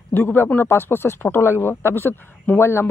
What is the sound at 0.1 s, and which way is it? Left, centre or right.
Speech, left.